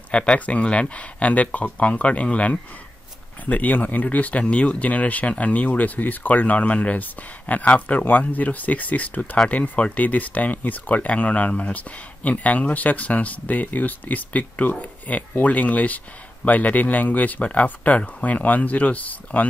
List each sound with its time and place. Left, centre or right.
0.1 s speech: left